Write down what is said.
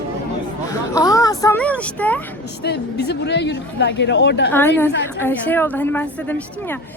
Aa, Aslanlı işte. İşte bizi buraya yürüttüler geri orada. Aynen. Zaten ya. Şey oldu hani ben size demiştim ya.